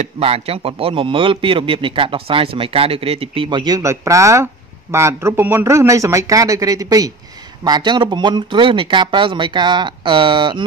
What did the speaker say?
បាទអញ្ចឹងបងប្អូនមកមើលពីរបៀបនៃការដោះស្រាយសមីការដឺក្រេទី2របស់យើងដោយប្រើបាទរូបមន្តឫសនៃសមីការដឺក្រេទី2។ បាទអញ្ចឹងរូបមន្តឫសនៃការប្រើសមីការ